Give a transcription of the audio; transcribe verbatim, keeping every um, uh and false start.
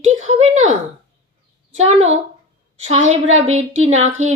খাবে না? জানো, সাহেবরা বেডটি না খেয়ে।